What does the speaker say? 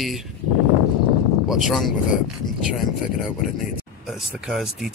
What's wrong with it and try and figure out what it needs. That's the car's.